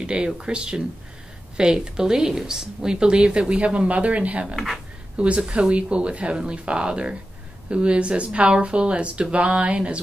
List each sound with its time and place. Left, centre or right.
0.0 s a woman's voice: centre